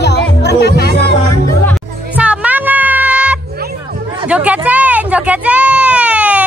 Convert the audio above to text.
Semangat. Joget sih, joget sih.